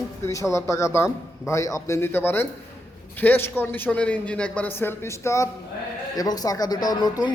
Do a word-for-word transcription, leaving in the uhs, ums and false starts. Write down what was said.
তিরিশ হাজার টাকা দাম ভাই, আপনি নিতে পারেন। ফ্রেশ কন্ডিশনের ইঞ্জিন, একবারে সেলফ স্টার্ট এবং চাকা দুটাও নতুন।